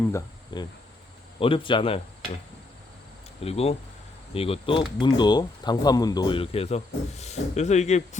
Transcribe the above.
예. 어렵지 않아요. 예. 그리고 이것도 문도, 당판문도 이렇게 해서, 그래서 이게.